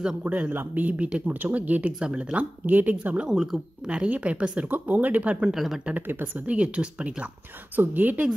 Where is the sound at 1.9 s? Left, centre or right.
Centre.